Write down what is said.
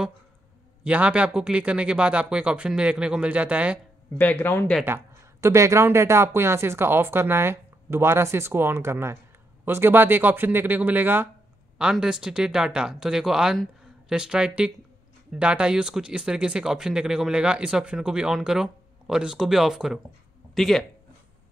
यहाँ पे आपको क्लिक करने के बाद आपको एक ऑप्शन में देखने को मिल जाता है बैकग्राउंड डाटा। तो बैकग्राउंड डाटा आपको यहाँ से इसका ऑफ करना है, दोबारा से इसको ऑन करना है। उसके बाद एक ऑप्शन देखने को मिलेगा अनरेस्ट्रिक्टेड डाटा। तो देखो unrestricted data use कुछ इस तरीके से एक ऑप्शन देखने को मिलेगा। इस ऑप्शन को भी ऑन करो और इसको भी ऑफ करो, ठीक है।